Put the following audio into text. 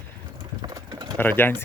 Радянський.